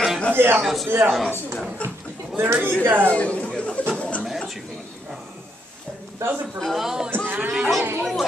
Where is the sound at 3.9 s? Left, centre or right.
Left.